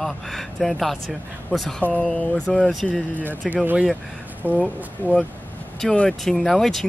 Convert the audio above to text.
在那打车。我说谢谢谢谢，这个我就挺难为情。